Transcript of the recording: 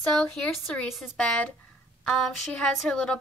So here's Cerise's bed. She has her little